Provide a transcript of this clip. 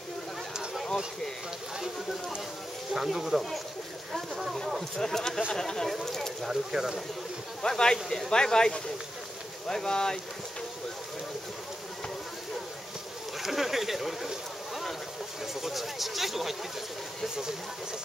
オッケー。単独だもん。ザルキャラだ。バイバイって、バイバイって、バイバイ。ちっちゃい人が入ってんじゃないですか。